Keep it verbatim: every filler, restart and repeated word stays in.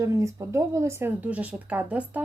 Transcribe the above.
Мені сподобалося, дуже швидка доставка.